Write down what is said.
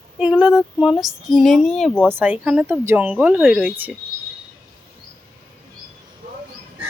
এগুলো তো মানুষ কিনে নিয়ে বসায়, এখানে তো জঙ্গল হয়ে রয়েছে।